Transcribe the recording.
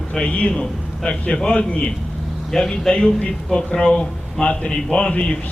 Україну. Так сьогодні я віддаю під покров Матері Божої.